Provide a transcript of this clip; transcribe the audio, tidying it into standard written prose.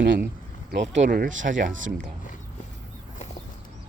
로또를 사지 않습니다.